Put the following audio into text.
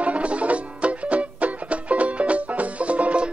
(no speech)